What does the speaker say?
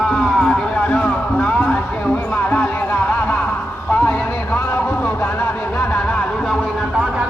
ဒီလိုတော့နော် အရှင်ဝိမာလလင်္ကာရမပါ ယနေ့ ကောင်းသောကုသိုလ်ဒါနဖြင့် မြတ်ဒါန လူတော်ဝင် 2000 ကျပ်။